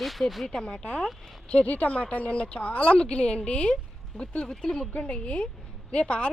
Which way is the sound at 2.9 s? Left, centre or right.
Left.